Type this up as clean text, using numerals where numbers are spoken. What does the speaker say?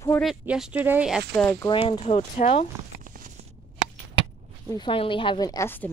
Reported yesterday at the Grand Hotel. We finally have an estimate.